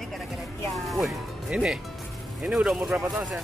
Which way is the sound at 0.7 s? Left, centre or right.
Centre.